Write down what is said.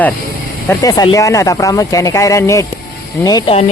तर ते सल्लेवान होता प्रामुख्याने काय रे, नेट नेट.